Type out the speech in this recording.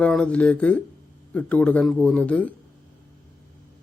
ആണ് ഇതിലേക്ക് ഇട്ട് കൊടുക്കാൻ പോകുന്നത്.